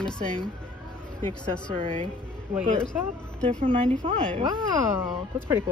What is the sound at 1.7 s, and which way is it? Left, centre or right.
Speech, centre.